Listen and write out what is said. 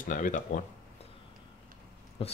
Now with that one.